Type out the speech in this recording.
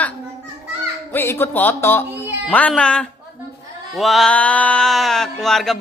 Wih, ikut foto. Mana? Wah, keluarga.